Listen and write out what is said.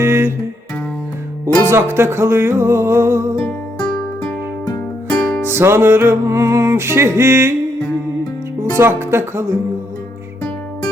Uzakta kalıyor. Sanırım şehir uzakta kalıyor.